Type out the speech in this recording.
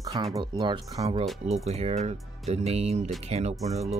Large Conbra logo here, the name, the can opener